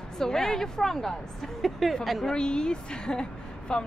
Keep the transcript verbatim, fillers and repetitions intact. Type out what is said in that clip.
So where are you from, guys? From And Greece, from.